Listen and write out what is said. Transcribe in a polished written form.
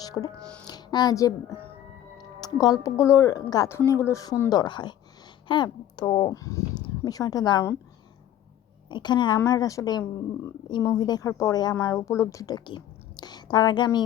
করে যে গল্পগুলোর গাঁথুনিগুলো সুন্দর হয়। হ্যাঁ, তো বিষয়টা দারুণ। এখানে আমার আসলে এই মুভি দেখার পরে আমার উপলব্ধিটা কী, তার আগে আমি।